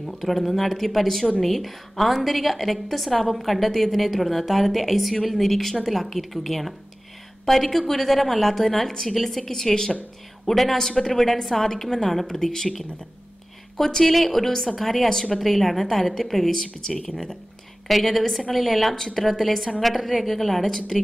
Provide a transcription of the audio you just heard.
തുടർന്ന് നടത്തിയ പരിശോധനയിൽ ആന്തരിക രക്തസ്രാവം കണ്ടെത്തിയതിനെ തുടർന്ന് താരത്തെ ICUവിൽ നിരീക്ഷണത്തിലാക്കിയിരിക്കുകയാണ്. പരിക്ക് ഗുരുതരമല്ലാത്തതിനാൽ ചികിത്സയ്ക്ക് ശേഷം ഉടൻ ആശുപത്രി വിടാൻ സാധിക്കുമെന്നാണ് പ്രതീക്ഷിക്കുന്നത്. കൊച്ചിയിലെ ഒരു സ്വകാര്യ ആശുപത്രിയിലാണ് താരത്തെ പ്രവേശിപ്പിച്ചിരിക്കുന്നത്. കഴിഞ്ഞ ദിവസങ്ങളിലെല്ലാം ചിത്രത്തിലെ സംഘടന രേഖകളാണ്.